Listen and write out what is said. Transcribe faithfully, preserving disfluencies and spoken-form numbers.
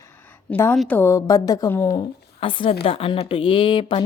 దాంతో బద్ధకము, అశ్రద్ధ అన్నట్టు ఏ పని.